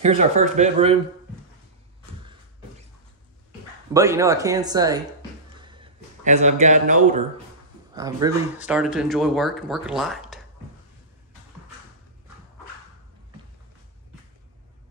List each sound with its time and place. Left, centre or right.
0.0 s speech: centre
3.9 s speech: centre
5.6 s a sound: centre
7.9 s speech: centre